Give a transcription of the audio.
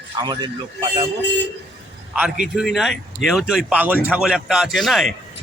আমাদের লোক পাঠাবো। আর কিছুই নাই, যেহেতু ওই পাগল ছাগল একটা আছে না।